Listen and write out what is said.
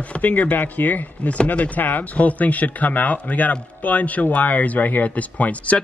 Finger back here, and there's another tab. This whole thing should come out, and we got a bunch of wires right here at this point. So at